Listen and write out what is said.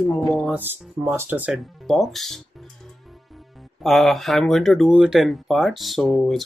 Master Set box. I'm going to do it in parts, so it's